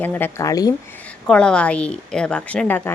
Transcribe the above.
ഞങ്ങളുടെ കളിയും കുളവായി. ഭക്ഷണം ഉണ്ടാക്കാൻ.